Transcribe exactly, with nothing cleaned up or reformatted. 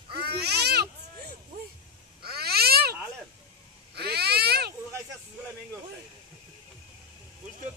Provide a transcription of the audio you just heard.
Halim, bir ikki ulg'aysa siz bilan menga o'xshaydi. Uch to'rt.